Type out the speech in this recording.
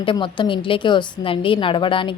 అంటే మొత్తం ఇంట్లోకే వస్తుందండి. నడవడానికి.